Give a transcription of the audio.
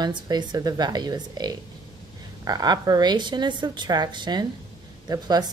Ones place, so the value is 8. Our operation is subtraction. The plus